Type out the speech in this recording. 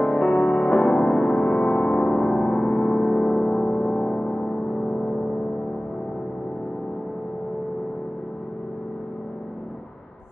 (no speech)